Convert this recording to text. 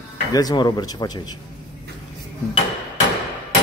Ia zi-mă, Robert, ce faci aici?